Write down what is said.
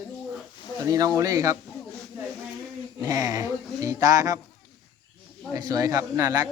ตัวนี้น้องโอเล่ครับ แน่สีตาครับ สวยครับน่ารัก